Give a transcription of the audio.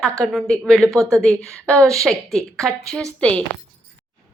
అక్కడ నుండి వెళ్ళిపోతుంది శక్తి. కట్ చేస్తే.